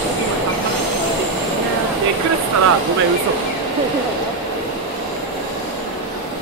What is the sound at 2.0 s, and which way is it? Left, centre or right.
Speech, right.